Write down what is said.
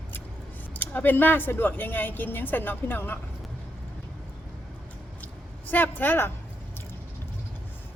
เอาเป็นว่าสะดวกยังไงกินยังเสร็จเนาะพี่น้องเนาะแซ่บแท้เหรอ